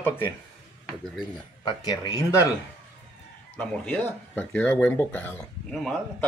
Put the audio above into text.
Para que rinda. Para que rinda la mordida. Para que haga buen bocado. No más, hasta.